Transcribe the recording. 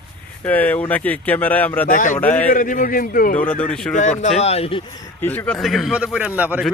ওনাকে ক্যামেরায় আমরা দেখাবো না, করে দিব কিন্তু। দৌড়াদৌড়ি শুরু করছে। হিসু করতে গিয়ে বিপদে পড়েন না।